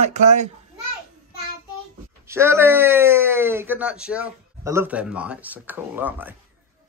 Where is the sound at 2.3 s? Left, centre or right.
Centre.